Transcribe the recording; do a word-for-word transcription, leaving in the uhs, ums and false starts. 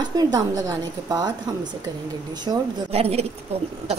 पाँच मिनट दम लगाने के बाद हम इसे करेंगे डिश आउट।